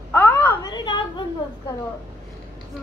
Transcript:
मेरे आँख बंद मत करो।